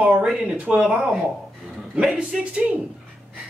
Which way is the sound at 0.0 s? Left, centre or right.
Right.